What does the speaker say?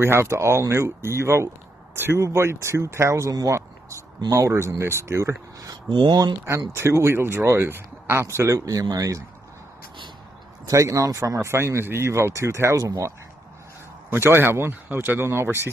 We have the all-new Evo 2x2000 watt motors in this scooter. 1 and 2 wheel drive. Absolutely amazing. Taken on from our famous Evo 2000 watt, which I have one, which I've done over